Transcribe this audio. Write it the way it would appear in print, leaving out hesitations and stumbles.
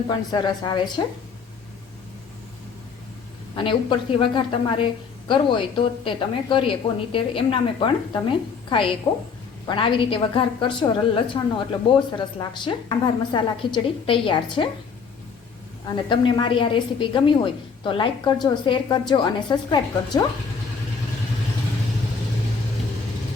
પણ સરસ આવે છે. અને ઉપરથી વઘાર તમારે કરવો હોય તો તે તમે કરી શકો, નહીંતર એમનામે પણ તમે ખાઈ શકો. પણ આવી રીતે વઘાર કરશો લસણનો એટલે બહુ સરસ લાગશે. સાંભાર મસાલા ખીચડી તૈયાર છે. અને તમને મારી આ રેસીપી ગમી હોય તો લાઈક કરજો, શેર કરજો અને સબસ્ક્રાઈબ કરજો.